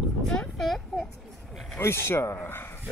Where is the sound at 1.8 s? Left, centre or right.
Left.